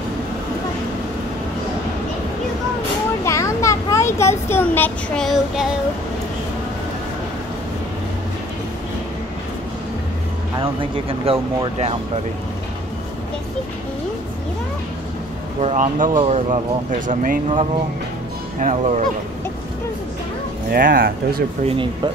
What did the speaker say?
If you go more down, that probably goes to a metro, though. I don't think you can go more down, buddy. Yes, you can. See that? We're on the lower level. There's a main level and a lower level. Look, it goes down. Yeah, those are pretty neat. But